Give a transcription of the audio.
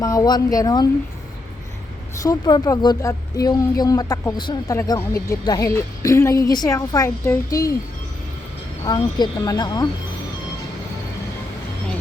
Mga 1 ganon. Super pagod at yung mata ko gusto na talagang umidlip dahil nagigising ako 5:30. Ang cute naman na, oh.